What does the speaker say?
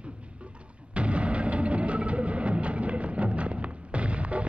(no speech)